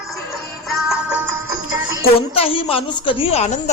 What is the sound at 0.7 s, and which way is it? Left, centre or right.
Music, centre.